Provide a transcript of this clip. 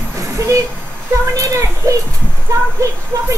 Can you? Someone keep swapping.